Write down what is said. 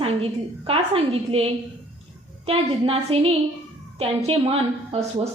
का सांगितले? त्या जिज्ञासेने त्यांचे मन अस्वस्थ.